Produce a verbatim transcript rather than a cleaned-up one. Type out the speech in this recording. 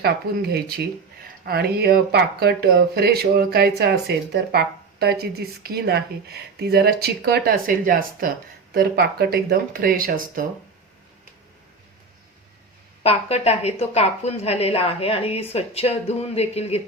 कापून घ्यायची आणि पाकट फ्रेश ओळखायचं असेल तर पाकटाची जी स्किन आहे ती जरा चिकट असेल जास्त तर पाकट एकदम फ्रेश असतो. पाकट आहे तो कापून झालेला आहे आणि स्वच्छ धुवून देखील घेत.